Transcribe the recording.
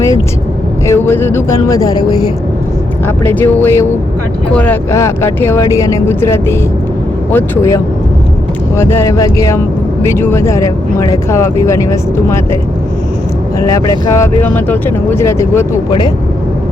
Veg એવું બધું દુકાન વધારે હોય છે. આપણે જેવું હોય એવું ખોરાક, હા, કાઠિયાવાડી અને ગુજરાતી ઓછું એમ. વધારે ભાગે આમ બીજું વધારે મળે ખાવા પીવાની વસ્તુ માટે. એટલે આપણે ખાવા પીવામાં તો છે ને ગુજરાતી ગોતવું પડે.